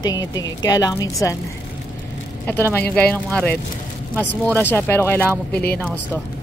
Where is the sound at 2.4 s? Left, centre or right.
Centre.